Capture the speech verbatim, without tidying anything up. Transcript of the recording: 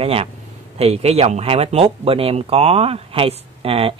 Cả nhà. Thì cái dòng hai mét mốt bên em có hai à,